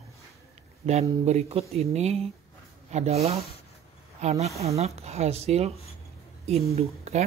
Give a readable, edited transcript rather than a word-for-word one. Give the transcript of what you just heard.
Dan berikut ini adalah anak-anak hasil indukan.